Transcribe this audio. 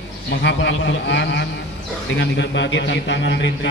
Menghafal Al-Quran dengan berbagai tantangan rintangan.